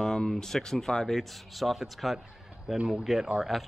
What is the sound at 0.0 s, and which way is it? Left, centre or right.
Speech, centre.